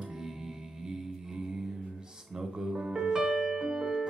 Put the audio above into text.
Here snuggled.